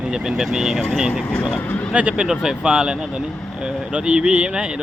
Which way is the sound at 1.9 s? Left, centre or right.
Centre.